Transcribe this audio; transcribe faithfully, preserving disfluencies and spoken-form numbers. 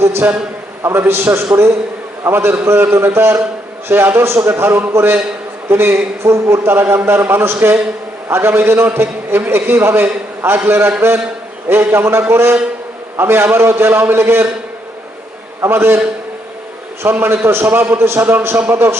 দিচ্ছেন। আমরা বিশ্বাস করি আমাদের প্রয়াত নেতার সেই আদর্শকে ধারণ করে তিনি ফুলপুর তারাকান্দার মানুষকে আগামী দিনও ঠিক একইভাবে আগলে রাখবেন, এই কামনা করে আমি আবারও জেলা আওয়ামী লীগের আমাদের সম্মানিত সভাপতি, সাধারণ সম্পাদক।